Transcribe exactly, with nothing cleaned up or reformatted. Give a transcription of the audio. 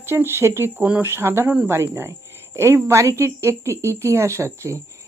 সেটি কোনো সাধারণ বাড়ি নয়। এই বাড়িটির একটি ইতিহাস আছে।